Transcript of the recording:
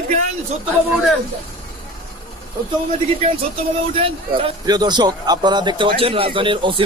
সত্যভাবে উঠেন, সত্যভাবে টিকিট কেন, সত্যভাবে উঠেন। প্রিয় দর্শক, আপনারা দেখতে পাচ্ছেন রাজধানীর ওসি।